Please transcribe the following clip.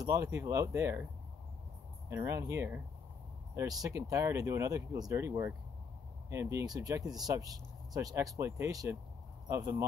A lot of people out there and around here that are sick and tired of doing other people's dirty work and being subjected to such exploitation of the